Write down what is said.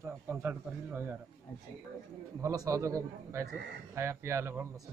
Consult କରିକି ରହିବାର। ଭଲ ସହଯୋଗ ପାଇଛୁ, ଖାଇବା ପିଇବା ହେଲେ ଭଲ।